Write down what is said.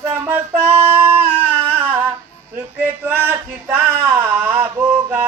समजता सुखे त्वा सीता भोगा.